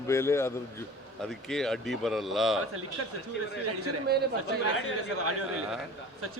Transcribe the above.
ಮೇಲೆ ಅದಕ್ಕೆ ಅಡ್ಡಿ ಬರಲ್ಲ. ಲಿಕ್ಕರ್ ಸಚಿವರ ಹೆಸರು ಹೇಳಿದ್ದಾರೆ. ಸಚಿವರ ಹೆಸರು ಇದೆ ಸರ್ ಆಡಿಯೋದಲ್ಲಿ. ಸಚಿವ.